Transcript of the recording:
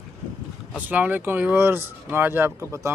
अस्सलाम वालेकुम व्यूअर्स, मैं आज आपको बताऊं।